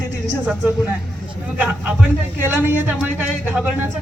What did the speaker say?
307चा गुन्हा आहे. मग आपण काही केलं नाहीये, त्यामुळे काही घाबरण्याचं.